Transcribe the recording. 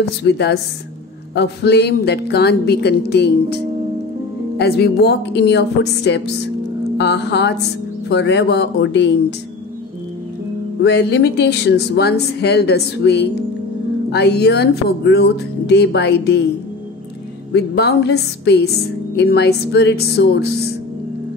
Lives with us, a flame that can't be contained. As we walk in your footsteps, our hearts forever ordained. Where limitations once held us sway, I yearn for growth day by day. With boundless space in my spirit source,